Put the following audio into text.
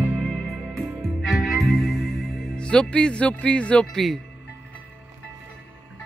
Suppi, suppi, suppi.